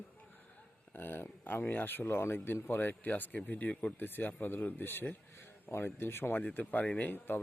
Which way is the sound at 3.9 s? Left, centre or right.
Left.